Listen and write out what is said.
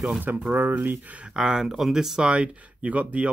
On temporarily. And on this side you got the